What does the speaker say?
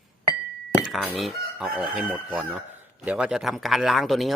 ข้างนี้เอาออกให้หมดก่อนเนาะเดี๋ยวก็จะทำการล้างตัวนี้